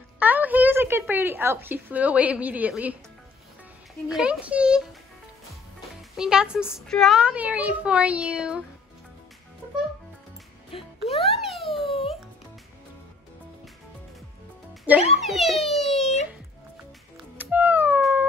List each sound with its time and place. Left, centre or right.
0.2 s a woman's voice: centre
4.1 s a woman's voice: centre
6.1 s a woman's voice: centre
10.7 s music: centre
11.3 s a sound: centre
14.9 s a woman's voice: centre
17.4 s music: centre